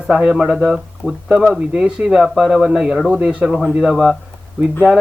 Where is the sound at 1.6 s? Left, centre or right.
Centre.